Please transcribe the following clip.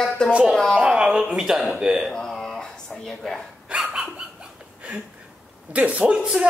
やってもうたな。そう、ああみたいので、ああ、最悪や。でそいつが。